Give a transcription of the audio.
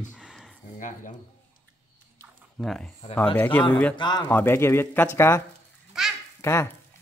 Ngại lắm. Ngại. Hỏi bé kia mới biết. Hỏi bé kia biết. Cắt ca. Ca.